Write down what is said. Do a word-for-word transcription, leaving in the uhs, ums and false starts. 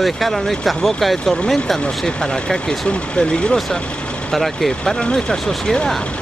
Dejaron estas bocas de tormenta, no sé para acá, que son peligrosas. ¿Para qué? Para nuestra sociedad.